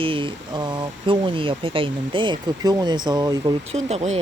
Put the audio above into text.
병원이 옆에가 있는데 그 병원에서 이걸 키운다고 해요.